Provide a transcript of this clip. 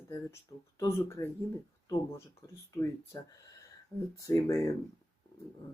9 штук. Хто з України, хто може користується цими.